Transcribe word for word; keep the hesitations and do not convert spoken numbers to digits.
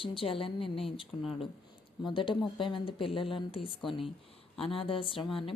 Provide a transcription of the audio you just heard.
పోషించాలని నిర్ణయించుకున్నాడు. మొదట ముప్పై మంది పిల్లలను తీసుకొని అనాథాశ్రమాన్ని.